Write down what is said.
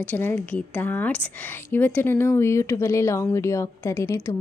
Channel Geetha arts. ಇವತ್ತು ನಾನು ಯೂಟ್ಯೂಬಲ್ಲಿ ಲಾಂಗ್ ವಿಡಿಯೋ ಹಾಕ್ತಾಯಿದ್ದೀನಿ. ತುಂಬ.